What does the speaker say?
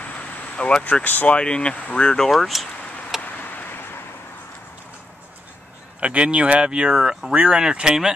Electric sliding rear doors. Again, you have your rear entertainment.